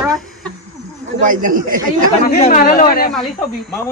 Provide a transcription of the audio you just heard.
ꯈꯨꯕꯥꯏ ꯅꯪ꯫ ꯃꯥꯜꯂ ꯂꯣꯏꯔꯦ, ꯃꯥꯂꯤꯁ ꯇꯧꯕꯤꯌꯨ꯫